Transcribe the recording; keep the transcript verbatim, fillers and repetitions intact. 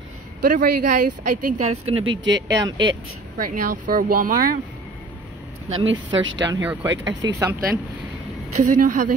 But alright, you guys, I think that is gonna be um, it right now for Walmart. Let me search down here real quick. I see something. 'Cause you know how they